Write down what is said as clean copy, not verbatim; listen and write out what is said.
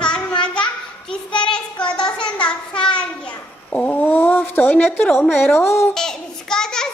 Φάρμακα και ύστερα σκότωσε τα ψάρια. Ω, αυτό είναι τρομερό. Σκότωσε.